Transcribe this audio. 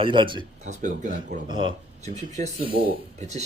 많이 나지. 5배 넘게 날 거라고. 어. 지금 10CS 뭐 배치.